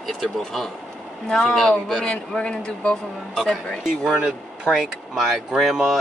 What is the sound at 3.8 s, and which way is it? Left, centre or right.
Speech, centre.